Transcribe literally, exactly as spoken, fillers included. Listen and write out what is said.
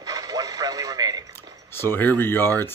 One friendly remaining. So here we are. It's